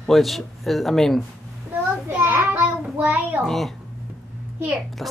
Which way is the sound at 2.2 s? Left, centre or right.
Right.